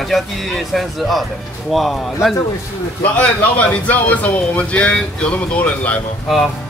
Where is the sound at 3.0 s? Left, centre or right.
Left.